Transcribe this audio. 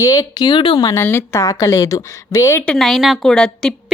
ఏ కీడు మనల్ని తాకలేదు. వేటినైనా కూడా తిప్పి.